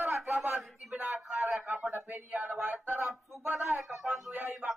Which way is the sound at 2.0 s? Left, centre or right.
Right.